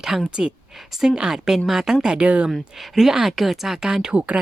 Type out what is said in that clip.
ทางจิต ซึ่งอาจเป็นมาตั้งแต่เดิม หรืออาจเกิดจากการถูกกระ